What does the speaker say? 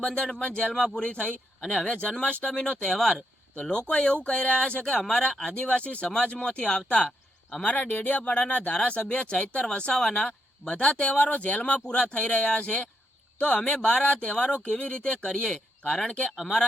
રક્ષાબંધન પણ જેલમાં પૂરી થઈ અને હવે જન્માષ્ટમીનો તહેવાર. તો લોકો એવું કહી રહ્યા છે કે અમારા આદિવાસી સમાજમાંથી આવતા અમારા ડેડિયાપાડાના ધારાસભ્ય ચૈતર વસાવાના બધા તહેવારો જેલમાં પૂરા થઈ રહ્યા છે, તો અમે બહાર આ તહેવારો કેવી રીતે કરીએ? કારણ કે અમારા